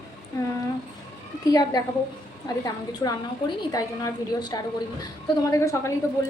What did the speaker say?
কী আর দেখাবো, আজকে তেমন কিছু রান্নাও করিনি, তাই জন্য আর ভিডিও স্টার্টও করিনি। তো তোমাদেরকে সকালেই তো বললাম।